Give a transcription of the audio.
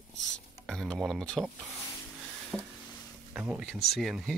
And then the one on the top. And what we can see in here.